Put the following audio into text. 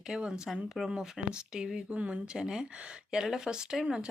ಒಂದು ಸಣ್ಣ promo friends, ಟಿವಿಗೂ ಮುಂಚೆನೇ. ಯಾರೆಲ್ಲ ಫಸ್ಟ್ ಟೈಮ್ ನನ್ನ